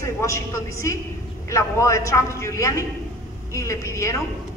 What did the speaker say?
De Washington, D.C., el abogado de Trump, Giuliani, y le pidieron